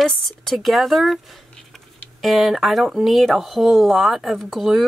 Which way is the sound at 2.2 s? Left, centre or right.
Centre.